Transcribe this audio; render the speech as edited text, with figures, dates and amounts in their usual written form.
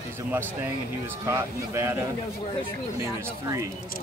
He's a Mustang and he was caught in Nevada when he was 3.